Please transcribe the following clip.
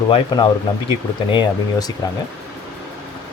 வாய்ப்பை நான் அவருக்கு நம்பிக்கை கொடுத்தனே அப்படின்னு யோசிக்கிறாங்க.